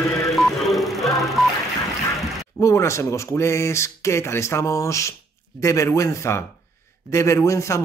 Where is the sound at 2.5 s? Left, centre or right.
Left.